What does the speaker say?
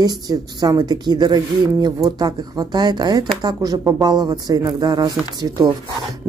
Есть самые такие дорогие, мне вот так и хватает. А это так уже побаловаться иногда разных цветов.